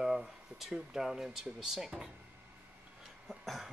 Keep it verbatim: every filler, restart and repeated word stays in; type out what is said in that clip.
Uh, the tube down into the sink.